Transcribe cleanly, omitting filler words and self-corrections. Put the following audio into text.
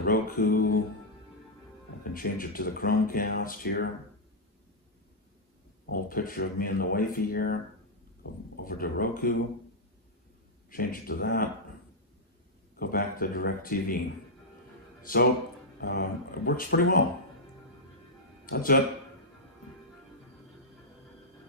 Roku. I can change it to the Chromecast here. Old picture of me and the wifey here. Over to Roku. Change it to that. Go back to DirecTV. So it works pretty well. That's it.